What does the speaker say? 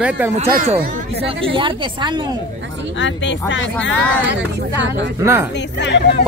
Vete al muchacho. Y artesano. Artesanal. Nah.